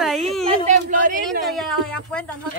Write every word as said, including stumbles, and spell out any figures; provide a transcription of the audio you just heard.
Ahí. La temblorina. Ya, ya cuenta, ¿no?